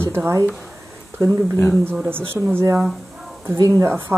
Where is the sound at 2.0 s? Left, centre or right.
Right.